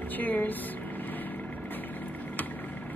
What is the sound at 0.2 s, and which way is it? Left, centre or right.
Speech, left.